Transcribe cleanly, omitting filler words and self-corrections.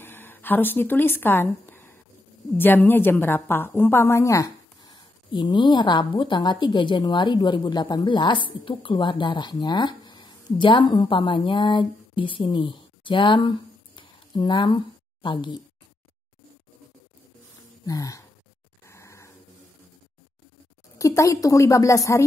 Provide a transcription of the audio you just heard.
Harus dituliskan jamnya jam berapa. Umpamanya ini Rabu tanggal 3 Januari 2018 itu keluar darahnya jam umpamanya di sini jam 6 pagi. Nah, kita hitung 15 hari.